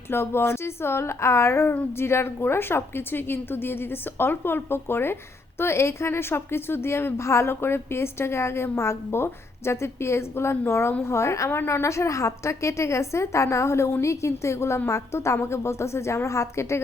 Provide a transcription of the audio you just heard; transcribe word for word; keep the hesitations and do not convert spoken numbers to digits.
লবণ, সল আর জিরার গুঁড়া সব কিছুই কিন্তু দিয়ে দিতেছে অল্প অল্প করে। তো এখানে সব কিছু দিয়ে আমি ভালো করে পেঁয়াজটাকে আগে মাখবো যাতে পেঁয়াজগুলো নরম হয়। আমার ননাসের হাতটা কেটে গেছে, তা না হলে উনি কিন্তু এগুলা মাখতো। তা আমাকে বলতেছে যে আমার হাত কেটে।